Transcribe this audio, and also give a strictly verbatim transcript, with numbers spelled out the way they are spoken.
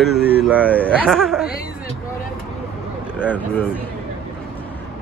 Literally, like, That's amazing, bro. That's beautiful. That's real.